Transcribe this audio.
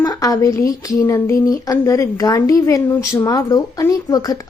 આવેલી ઘી નદીની અંદર ગાંડીવેલનો જમાવડો અનેક વખત.